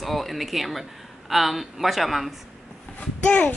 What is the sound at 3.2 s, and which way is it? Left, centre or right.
Speech, left.